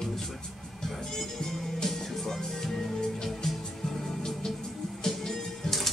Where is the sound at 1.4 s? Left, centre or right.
Centre.